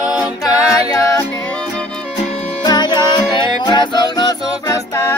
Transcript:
Cállate, cállate, corazón, no sufras tanto.